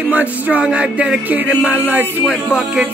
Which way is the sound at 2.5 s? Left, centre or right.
Centre.